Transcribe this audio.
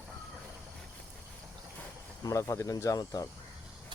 നമ്മുടെ 15-ാമത്തെ ആൾ.